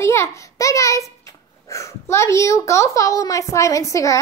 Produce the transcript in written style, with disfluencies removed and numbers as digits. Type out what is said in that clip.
Yeah, bye guys. Love you. Go follow my slime Instagram.